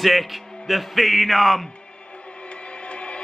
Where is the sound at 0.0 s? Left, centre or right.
Centre.